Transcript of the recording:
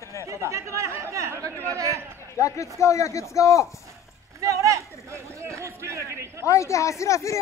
逆使おう、逆使おう。相手走らせる。